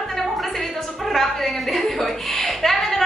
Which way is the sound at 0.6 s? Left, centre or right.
Centre.